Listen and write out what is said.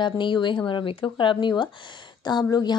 नहीं हुए, हमारा मेकअप ख़राब नहीं हुआ। तो हम लोग यहाँ।